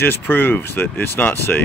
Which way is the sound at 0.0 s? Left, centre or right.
Left.